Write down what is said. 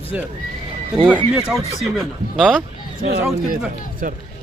بزاف، كتذبح 100 عاود في السيمانة. ها؟ 100 عاود كتذبح. أكثر.